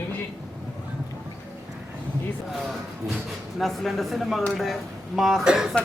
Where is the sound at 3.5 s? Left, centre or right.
Centre.